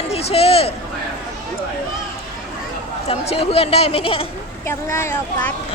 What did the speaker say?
ที่ชื่อ จำชื่อเพื่อนได้ไหมเนี่ย จำได้ออกัส.